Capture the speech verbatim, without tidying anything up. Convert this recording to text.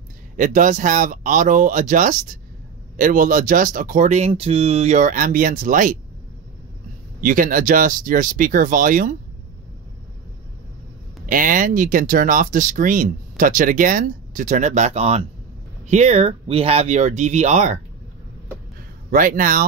It does have auto adjust. It will adjust according to your ambient light. You can adjust your speaker volume and you can turn off the screen. Touch it again to turn it back on. Here we have your D V R. Right now,